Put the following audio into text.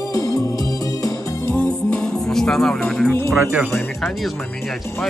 Восстанавливать лентопротяжные механизмы, менять.